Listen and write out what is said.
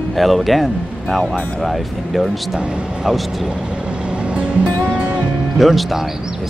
Hello again, now I'm arrived in Dürnstein, Austria. Dürnstein is